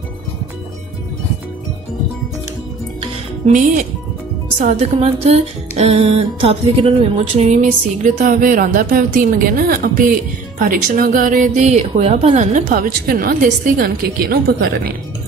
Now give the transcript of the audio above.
මේ සාධක මත තාප විකිරණ විමෝචනය වීමේ ශීඝ්‍රතාවය රඳා පැවතීම ගැන අපි පරීක්ෂණාගාරයේදී හොයා බලන්න පාවිච්චි කරනවා ලෙස්ලි ගණකය කියන උපකරණය.